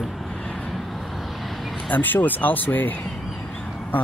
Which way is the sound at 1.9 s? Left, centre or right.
Left.